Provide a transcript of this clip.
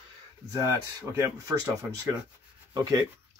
That, okay, first off, I'm just gonna, okay.